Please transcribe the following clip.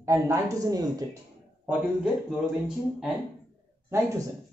And nitrogen you will get. What you will get? Chlorobenzene and nitrogen.